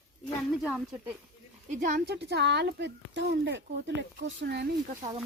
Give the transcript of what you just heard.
ఇవన్నీ జామ చెట్టే. ఈ జామ చెట్టు చాలా పెద్ద ఉండే, కోతులు ఎక్కువ వస్తున్నాయని ఇంకా సగం.